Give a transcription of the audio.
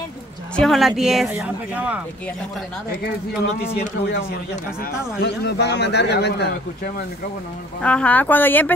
Sí, son las 10. Es que ya estamos ordenados. Es que si los noticieros ya están sentados ahí. Nos van a mandar de vuelta. Cuando escuchemos el micrófono. Ajá, cuando ya empecemos.